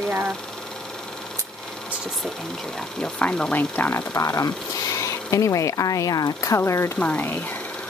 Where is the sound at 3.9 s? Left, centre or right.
Left.